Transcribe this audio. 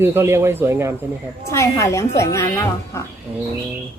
คือเขาเลี้ยงไว้สวยงามใช่ไหมครับ ใช่ค่ะเลี้ยงสวยงามน่ารักค่ะ อ๋อ